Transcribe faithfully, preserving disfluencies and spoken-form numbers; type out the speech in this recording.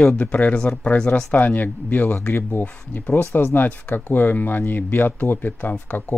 Произрастания белых грибов, не просто знать, в каком они биотопе, там, в каком